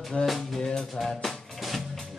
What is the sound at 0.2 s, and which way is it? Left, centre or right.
Music, left.